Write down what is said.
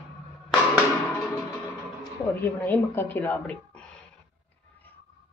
और ये बनाई मक्का की राबड़ी।